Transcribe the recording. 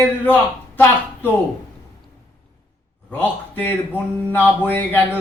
রক্তাক্ত। রক্তের বন্যা বয়ে গেল।